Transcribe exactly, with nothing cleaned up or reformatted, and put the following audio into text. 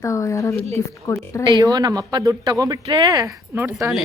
ಯಾರಾದ್ರು ಗಿಫ್ಟ್ ಕೊಟ್ಟರೆ. ಅಯ್ಯೋ, ನಮ್ಮಪ್ಪ ದುಡ್ಡು ತಗೊಂಡ್ಬಿಟ್ರೆ ನೋಡ್ತಾನೆ.